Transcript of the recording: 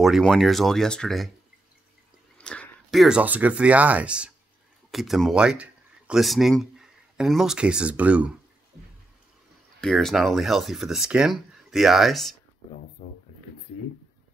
41 years old yesterday. Beer is also good for the eyes. Keep them white, glistening, and in most cases blue. Beer is not only healthy for the skin, the eyes, but also, as you can see,